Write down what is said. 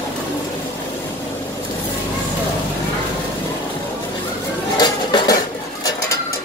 (no speech)